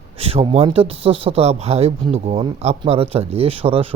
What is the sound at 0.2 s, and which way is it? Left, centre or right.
Speech, right.